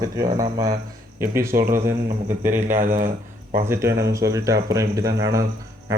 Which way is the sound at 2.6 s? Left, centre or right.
Right.